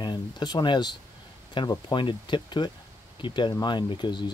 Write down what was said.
And this one has kind of a pointed tip to it. Keep that in mind because these